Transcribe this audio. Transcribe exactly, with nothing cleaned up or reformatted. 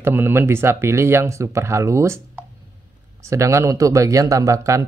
Teman-teman bisa pilih yang super halus. Sedangkan untuk bagian tambahkan